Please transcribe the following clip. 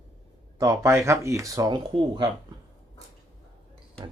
ต่อไปครับอีก 2 คู่ครับ